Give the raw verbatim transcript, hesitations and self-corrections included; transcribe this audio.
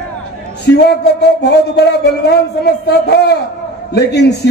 शिवा को तो बहुत बड़ा बलवान समझता था, लेकिन।